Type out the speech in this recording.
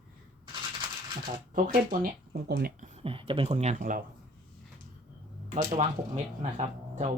นะครับโทเค็นตัวเนี้ยกลมๆเนี่ยจะเป็นคนงานของเรา เราจะวาง 6 เม็ดนะครับจะ